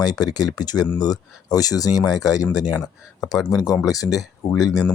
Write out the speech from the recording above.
പരിക്കേൽപ്പിച്ചു എന്നത് അവിശ്വസനീയമായ കാര്യം തന്നെയാണ്. അപ്പാർട്ട്മെന്റ് കോംപ്ലക്സിന്റെ ഉള്ളിൽ നിന്നും.